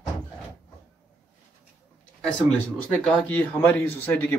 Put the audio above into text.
Assimilation. उसने कहा कि ये हमारी ही सोसाइटी के।